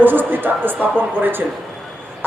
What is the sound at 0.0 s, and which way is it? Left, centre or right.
A man's voice, right.